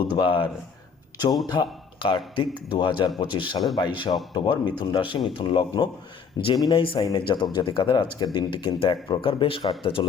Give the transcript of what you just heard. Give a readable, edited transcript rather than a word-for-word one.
বুধবার 4 কার্তিক 2025 সালের 22শে অক্টোবর, মিথুন রাশি, মিথুন লগ্ন, জেমিনাই সাইনের জাতক জাতিকাদের আজকের দিনটি কিন্তু এক প্রকার বেশ কাটতে চলে।